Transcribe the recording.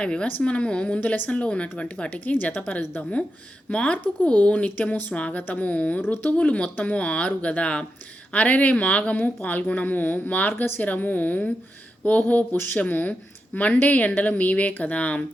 Viewers, మనము ముందు లెసన్లో ఉన్నటువంటి వాటికి జతపరుద్దాము. మార్పుకు నిత్యము స్వాగతము, ఋతువులు మొత్తము 6 కదా. అరెరే మాఘము పాల్గొనము, మార్గశిరము ఓహో పుష్యము, మండే ఎండలు మీవే కదా.